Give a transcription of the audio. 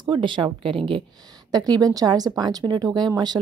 को dish out करेंगे। तकरीबन 4 से 5 मिनट हो गए। माशाअल्लाह।